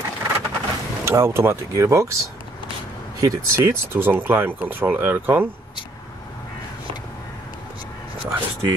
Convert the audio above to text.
Automatic gearbox, heated seats, two-zone climate control aircon. Car has the